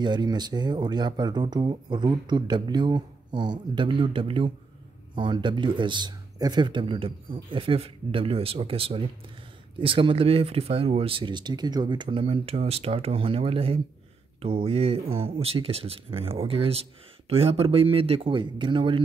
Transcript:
में से है और यहाँ पर root to WWWS FFWFFWS, okay sorry, इसका मतलब ये है free fire world series, ठीक है, जो अभी टूर्नामेंट स्टार्ट होने वाला है तो ये उसी के सिलसिले में है। ओके गाइस, तो यहाँ पर भाई मैं देखो भाई गिरना वाली।